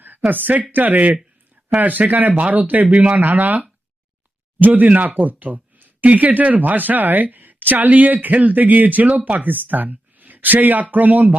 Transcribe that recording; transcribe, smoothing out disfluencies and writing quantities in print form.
সেক্টরে সেখানে ভারতে বিমান হানা যদি না করত। ক্রিকেটের ভাষায় চালিয়ে খেলতে গিয়েছিল পাকিস্তান। সেই আক্রমণ।